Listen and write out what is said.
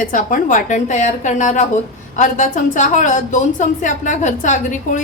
याचं आपण वाटण तयार करणार आहोत. अर्धा चमचा हळद, 2 चमचे आपला घरचा आगरी कोळी.